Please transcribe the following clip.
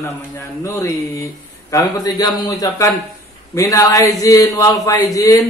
Namanya Nuri. Kami bertiga mengucapkan minal aizin wal faizin.